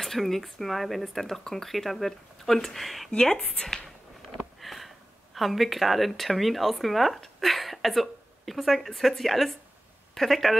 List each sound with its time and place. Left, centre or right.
0.0 s speech: centre
3.2 s a woman's voice: centre